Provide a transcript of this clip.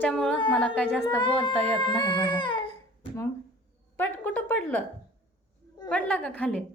त्याच्यामुळं मला काय जास्त बोलता येत नाही बघा. मग कुठं पडलं? पडलं का खाली?